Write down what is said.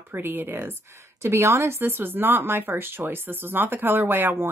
Pretty it is. To be honest, this was not my first choice. This was not the colorway I wanted.